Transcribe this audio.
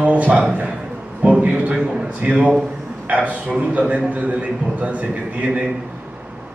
No falta, porque yo estoy convencido absolutamente de la importancia que tiene.